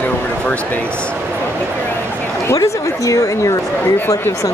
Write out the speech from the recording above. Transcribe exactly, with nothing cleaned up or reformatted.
Over to first base. What is it with you and your reflective sunglasses?